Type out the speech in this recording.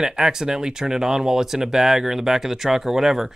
Accidentally turn it on while it's in a bag or in the back of the truck or whatever.